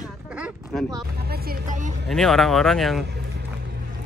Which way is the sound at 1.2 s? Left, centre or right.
Right.